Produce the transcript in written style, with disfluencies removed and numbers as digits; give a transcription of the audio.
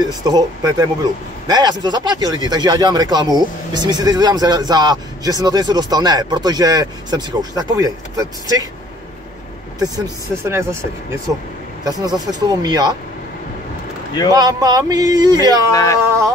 Z toho PT mobilu. Ne, já jsem to zaplatil, lidi, takže já dělám reklamu. Vy si myslíte, že to dělám za že jsem na to něco dostal? Ne, protože jsem psychouš. Tak povídej, střih. Teď jsem se sem nějak zasek. Něco. Já jsem zasek slovo Mia. Jo. Mamma mia! Ne.